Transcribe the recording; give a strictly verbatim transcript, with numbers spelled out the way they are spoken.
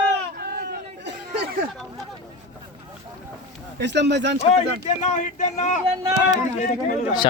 ইসলাম ভাই যান, সাথে যান।